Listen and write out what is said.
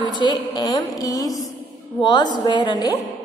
છે એમ, is, was, વેર અને.